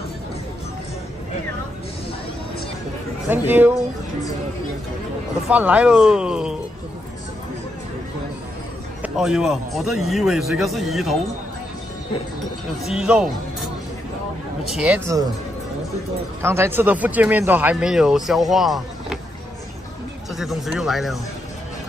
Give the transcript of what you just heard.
Thank you，我的饭来喽。哦呦啊，我这鱼尾这个是鱼头，有鸡肉，有茄子。刚才吃的福建面都还没有消化，这些东西又来了。